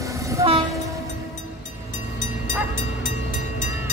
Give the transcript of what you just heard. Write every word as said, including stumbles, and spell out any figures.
(no speech)